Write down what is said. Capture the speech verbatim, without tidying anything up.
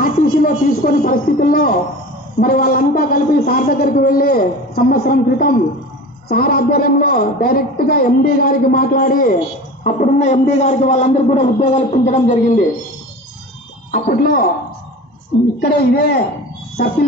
ఆర్టీసీలో తీసుకొని పరిస్థితుల్లో మరి వాళ్ళంతా కలిపి సార్ దగ్గరికి వెళ్ళి సంవత్సరం క్రితం సార్ ఆధ్వర్యంలో డైరెక్ట్గా ఎండీ గారికి మాట్లాడి అప్పుడున్న ఎండీ గారికి వాళ్ళందరికీ కూడా ఉద్యోగాలు ఇప్పించడం జరిగింది. అప్పట్లో ఇక్కడే ఇదే సర్కిల్.